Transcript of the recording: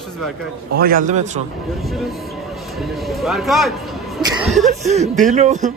Görüşürüz Berkay. Aha geldi metro. Görüşürüz. Berkay! Deli oğlum.